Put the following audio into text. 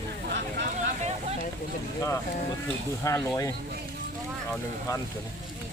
เบอร์คือเบอร์500เอา1,000ตัวนี้